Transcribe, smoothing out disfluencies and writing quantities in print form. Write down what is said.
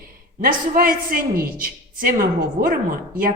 Насувається ніч. Це ми говоримо, як.